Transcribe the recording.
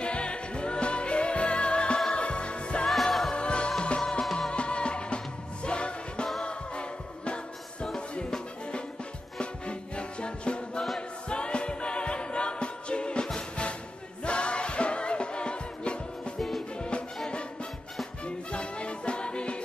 Người yêu sao giấc mơ em lắng sâu dịu em, tình em chan chứa với say mê đắm chìm. Nói với em những gì về em, vì rằng anh ra đi.